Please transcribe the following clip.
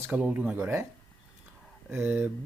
Olduğuna göre.